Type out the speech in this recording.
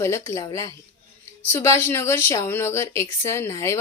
फलक लावला आहे. सुभाषनगर, शाहूनगर, एकसळ, नाळेवाडी.